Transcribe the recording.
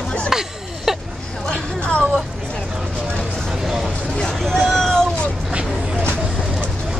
Wow. No.